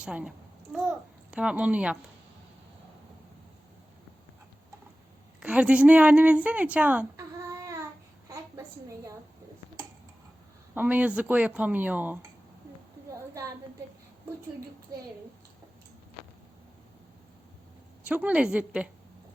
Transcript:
Sen yap. Bu. Tamam, onu yap. Kardeşine yardım etsene Çağan. Hayır. Tek başına yapıyorsun. Ama yazık, o yapamıyor. Özel bebek bu çocukların. Çok mu lezzetli?